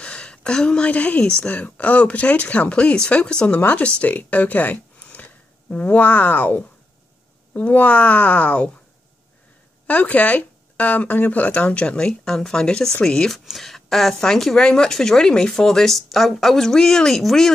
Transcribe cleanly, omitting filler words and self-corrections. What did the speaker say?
Oh my days, though. Oh, Potato Cam, please focus on the majesty. Okay. Wow. Wow. Okay. I'm going to put that down gently and find it a sleeve. Thank you very much for joining me for this. I was really, really